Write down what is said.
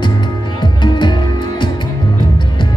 (no speech)